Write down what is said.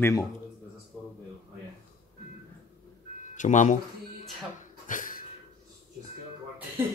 Mimo. Bezesporu byl a je. Čau, mámo. Čau.